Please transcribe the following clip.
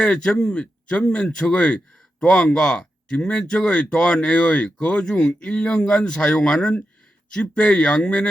전면측의 도안과 뒷면측의 도안에의 거중 1년간 사용하는 지폐 양면의.